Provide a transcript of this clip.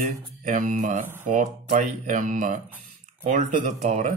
M 4 pi m whole to the power.